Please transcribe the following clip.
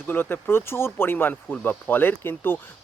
গুলোতে প্রচুর পরিমাণ ফুল বা ফলের কিন্তু।